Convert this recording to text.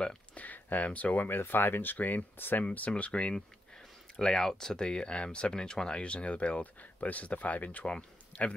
So I went with a 5-inch screen, similar screen layout to the 7-inch one that I used in the other build, but this is the 5-inch one.